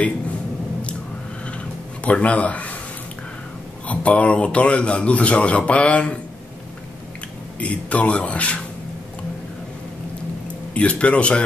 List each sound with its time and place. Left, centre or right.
2.0 s speech: left
3.8 s speech: left
7.6 s speech: left
10.7 s speech: left